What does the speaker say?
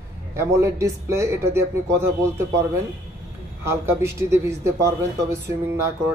AMOLED display, এটা দিয়ে আপনি কথা বলতে পারবেন, হালকা বৃষ্টিতে ভিজতে পারবেন, তবে সুইমিং না করা।